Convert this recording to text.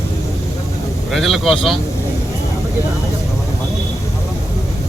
ప్రజల కోసం.